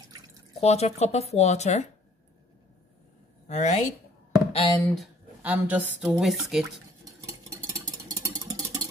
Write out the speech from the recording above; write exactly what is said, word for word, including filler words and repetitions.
Quarter cup of water. All right, and I'm just to whisk it.